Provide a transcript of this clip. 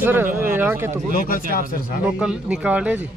Sir यहाँ के तो local staff sir local निकाले जी।